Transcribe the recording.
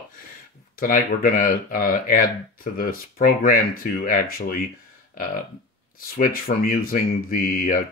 Tonight we're going to add to this program to actually switch from using the